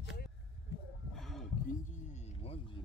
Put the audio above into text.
긴지 뭔지.